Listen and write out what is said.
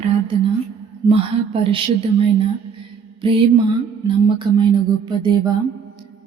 ప్రార్థన. మహాపరిశుద్ధమైన ప్రేమ నమ్మకమైన గొప్ప దేవ.